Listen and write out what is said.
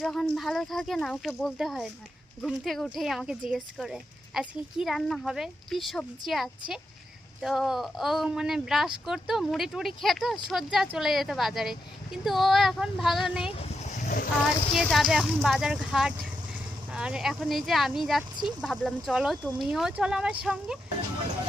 যখন ভালো থাকে না ওকে বলতে হয় না, ঘুম থেকে উঠেই আমাকে জিজ্ঞেস করে আজকে কি রান্না হবে, কি সবজি আছে। তো ও মানে ব্রাশ করতো, মুড়ি টুড়ি খেত, সোজা চলে যেত বাজারে। কিন্তু ও এখন ভালো নেই, আর কে যাবে এখন বাজার ঘাট। আর এখন এই যে আমি যাচ্ছি, ভাবলাম চলো তুমিও চলো আমার সঙ্গে।